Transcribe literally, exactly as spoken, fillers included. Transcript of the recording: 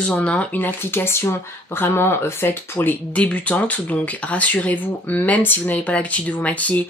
En un, une application vraiment faite pour les débutantes, donc rassurez-vous, même si vous n'avez pas l'habitude de vous maquiller,